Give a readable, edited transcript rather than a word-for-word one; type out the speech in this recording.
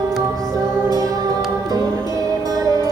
목소리로 내게 말해.